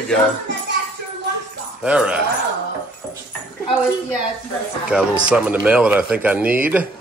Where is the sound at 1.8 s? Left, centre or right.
Centre.